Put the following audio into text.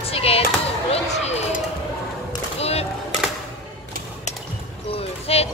치게 둘, 그렇지. 둘, 둘, 셋.